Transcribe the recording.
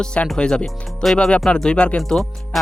Send হয়ে যাবে। তো এইভাবে আপনার দুইবার কিন্তু